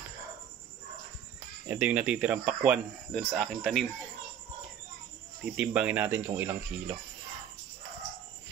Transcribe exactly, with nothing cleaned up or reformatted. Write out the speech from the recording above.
Ito yung natitirang pakwan doon sa aking tanim. Titimbangin natin kung ilang kilo.